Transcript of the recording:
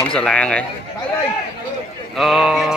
សាឡាងហើយអូ។